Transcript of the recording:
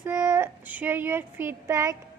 Share your feedback.